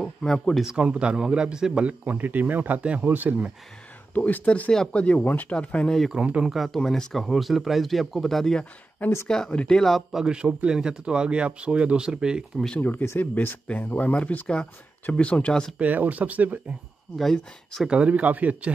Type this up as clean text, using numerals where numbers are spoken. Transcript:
मैं आपको डिस्काउंट बता रहा हूँ अगर आप इसे बल्क क्वांटिटी में उठाते हैं होलसेल में। तो इस तरह से आपका ये 1 स्टार फैन है ये क्रॉम्पटन का, तो मैंने इसका होलसेल प्राइस भी आपको बता दिया। एंड इसका रिटेल आप अगर शॉप के लेना चाहते हैं तो आगे आप 100 या 200 रुपये कमीशन जोड़ के इसे बेच सकते हैं। तो MRP इसका 2649 रुपये है। और सबसे गाइस इसका कलर भी काफ़ी अच्छा है।